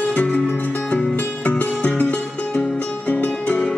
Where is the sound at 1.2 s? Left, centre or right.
Left.